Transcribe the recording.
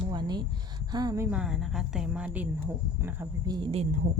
เมื่อวานนี้ 5 ไม่มานะคะ แต่มาเด่น 6 นะคะพี่ๆเด่น 6